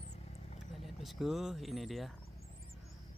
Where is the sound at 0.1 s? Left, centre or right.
Left.